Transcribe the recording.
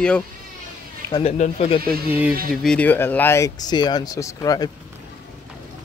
And then don't forget to give the video a like, share and subscribe.